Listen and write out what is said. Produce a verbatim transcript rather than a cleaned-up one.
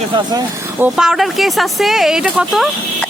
ও powder case আছে, এটা কত?